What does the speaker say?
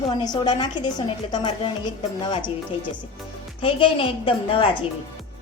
અને સોડા નાખી દેશો ને એટલે તમારી ગરણી એકદમ નવા જેવી થઈ જશે. થઈ ગઈ ને એકદમ નવા જેવી.